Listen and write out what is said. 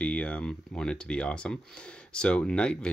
She wanted to be awesome. So night vision.